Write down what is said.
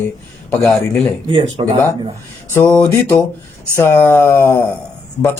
Pag-ari nila eh. Yes, pag-ari Diba? nila. So dito sa Bato.